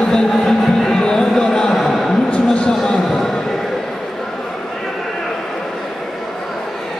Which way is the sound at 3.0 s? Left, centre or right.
Centre.